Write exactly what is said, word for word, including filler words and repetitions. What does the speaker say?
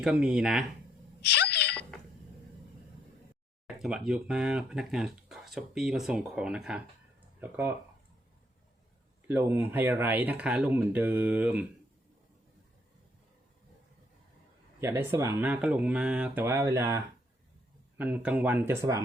ก็มีนะ จังหวะเยอะมากพนักงาน Shopee มาส่งของนะคะ แล้วก็ ลงไฮไลท์นะคะ ลงเหมือนเดิม อยากได้สว่างมากก็ลงมาก แต่ว่าเวลา มันกลางวันจะสว่าง